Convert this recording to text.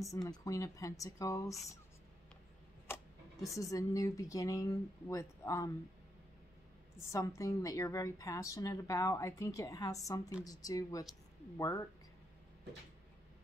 And the Queen of Pentacles. This is a new beginning with something that you're very passionate about. I think it has something to do with work.